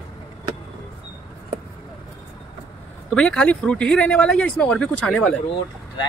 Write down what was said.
तो भैया खाली फ्रूट ही रहने वाला है या इसमें और भी कुछ आने वाला है? फ्रूट,